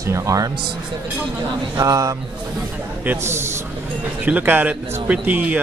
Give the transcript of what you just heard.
In your arms. It's, if you look at it, it's pretty.